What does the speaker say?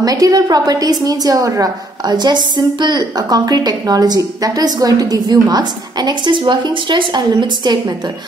Material properties means your just simple concrete technology, that is going to give you marks. And next is working stress and limit state method.